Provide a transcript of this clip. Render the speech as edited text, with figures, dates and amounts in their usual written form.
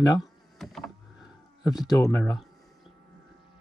Of the door mirror.